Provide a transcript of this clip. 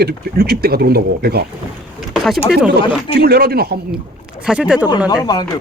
60대가 들어온다고 배가. 40대 정도 들어. 힘을 내라지는 한 40대 들어오는데. 많은데.